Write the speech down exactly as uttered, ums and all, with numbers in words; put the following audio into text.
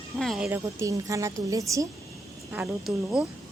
হ্যাঁ, এই দেখো তিনখানা তুলেছি, আরও তুলবো।